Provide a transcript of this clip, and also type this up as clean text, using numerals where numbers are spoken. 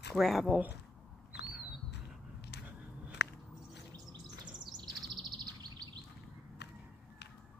Gravel.